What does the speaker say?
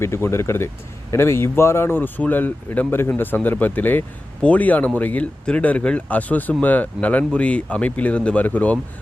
பெற்றுக் கொண்டிருக்கிறது. எனவே இவ்வாறான ஒரு சூழல் இடம்பெறுகின்ற சந்தர்ப்பத்திலே போலியான முறையில் திருடர்கள் அஸ்வசும நலன்புரி அமைப்பிலிருந்து வருகிறோம்,